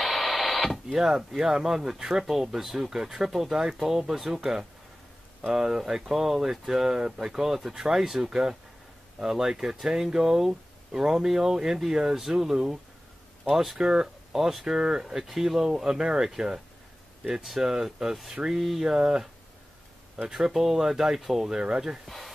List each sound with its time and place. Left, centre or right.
0.0 s a sound: centre
0.9 s speech: centre
13.7 s speech: right
15.7 s speech: right
18.4 s speech: right
18.8 s speech: right
20.2 s speech: centre
21.5 s speech: right
22.0 s speech: centre